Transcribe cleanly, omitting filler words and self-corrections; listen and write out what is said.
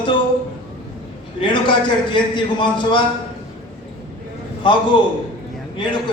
ಮತ್ತು ರೇಣುಕಾಚಾರ್ಯ ಜಯಂತಿ ಮಹೋತ್ಸವ ಹಾಗೂ.